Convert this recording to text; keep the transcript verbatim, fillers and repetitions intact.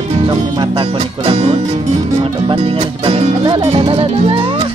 Sok ni mata ko ni kulahun. Madok bandingan sebagai. Lalalalalalala.